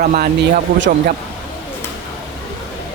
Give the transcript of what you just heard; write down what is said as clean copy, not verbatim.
ประมาณนี้ครับคุณผู้ชมครับ